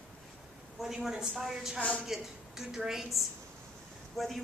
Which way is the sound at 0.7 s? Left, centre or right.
Centre.